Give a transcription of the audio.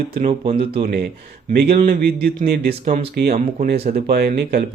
విద్యుత్తును పొందుతూనే మిగిలిన విద్యుత్ని డిస్కమ్స్కి అమ్ముకునే సదుపాయాన్ని.